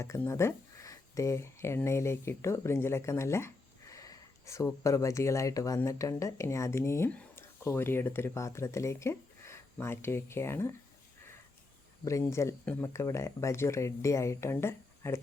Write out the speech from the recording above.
ഉണ്ടാക്കുന്നത്. ദേ എണ്ണയിലേക്കിട്ടു. ബ്രിഞ്ചലൊക്കെ നല്ല സൂപ്പർ ബജികളായിട്ട് വന്നിട്ടുണ്ട്. ഇനി അതിനെയും കോരിയെടുത്തൊരു പാത്രത്തിലേക്ക് മാറ്റി വയ്ക്കുകയാണ്. ബ്രിഞ്ചൽ നമുക്കിവിടെ ബജി റെഡി ആയിട്ടുണ്ട്. അടുത്ത.